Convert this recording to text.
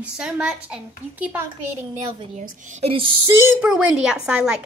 So much, and you keep on creating nail videos. It is super windy outside, like.